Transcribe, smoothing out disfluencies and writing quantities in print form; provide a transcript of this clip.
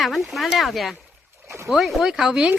มันมาแล้วเพีย อุ้ย อุ้ย เขาวิ่ง